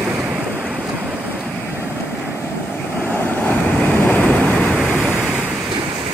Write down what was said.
(no speech)